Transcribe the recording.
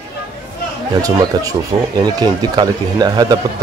يعني نتوما كتشوفوا يعني كاين des qualités هنا. هذا بالضبط.